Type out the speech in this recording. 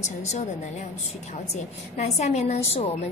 承受的能量去调节。那下面呢是我们。